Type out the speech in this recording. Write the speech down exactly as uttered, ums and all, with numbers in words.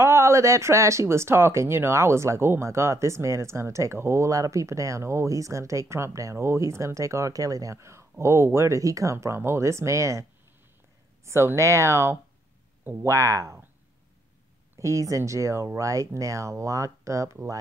All of that trash he was talking, you know, I was like, oh my God, this man is gonna take a whole lot of people down. Oh, he's gonna take Trump down. Oh, he's gonna take R. Kelly down. Oh, where did he come from? Oh, this man. So now, wow. He's in jail right now, locked up like.